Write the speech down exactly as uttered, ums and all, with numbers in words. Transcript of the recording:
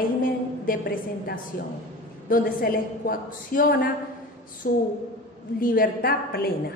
Régimen de presentación, donde se les coacciona su libertad plena.